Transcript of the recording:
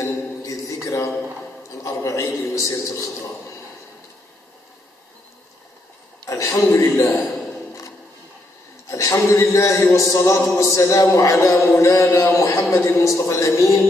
للذكرى الأربعين لمسيرة الخضراء. الحمد لله، الحمد لله، والصلاة والسلام على مولانا محمد المصطفى الأمين.